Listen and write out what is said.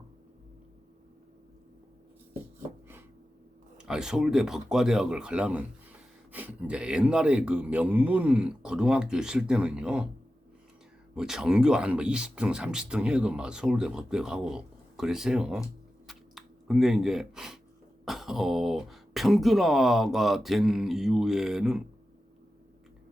아니, 서울대 법과대학을 가려면 이제 옛날에 그 명문 고등학교 있을 때는요, 뭐 전교 한 뭐 20등, 30등 해도 막 서울대 법대 가고 그랬어요. 근데 이제 평균화가 된 이후에는.